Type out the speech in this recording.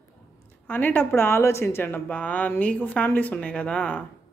అనేటప్పుడు ఆలోచించండి అబ్బా, మీకు ఫ్యామిలీస్ ఉన్నాయి కదా.